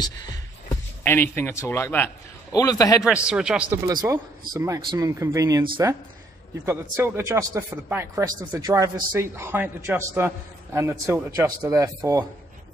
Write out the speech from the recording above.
Anything at all like that. All of the headrests are adjustable as well, so maximum convenience there. You've got the tilt adjuster for the backrest of the driver's seat, height adjuster, and the tilt adjuster there for